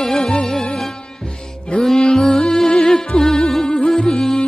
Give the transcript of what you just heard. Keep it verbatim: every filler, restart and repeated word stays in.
눈물.